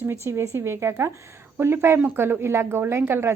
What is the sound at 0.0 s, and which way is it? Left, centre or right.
Speech, right.